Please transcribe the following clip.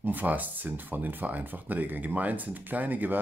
Umfasst sind von den vereinfachten Regeln. Gemeint sind kleine